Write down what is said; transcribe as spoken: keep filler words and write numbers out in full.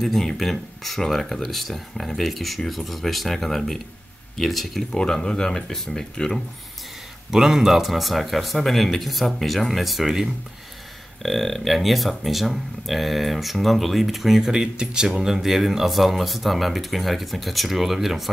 Dediğim gibi benim şuralara kadar işte, yani belki şu yüz otuz beşlere kadar bir geri çekilip oradan doğru devam etmesini bekliyorum. Buranın da altına sarkarsa ben elimdekini satmayacağım. Net söyleyeyim. Ee, yani niye satmayacağım? Ee, şundan dolayı Bitcoin yukarı gittikçe bunların değerinin azalması, tamam ben Bitcoin hareketini kaçırıyor olabilirim.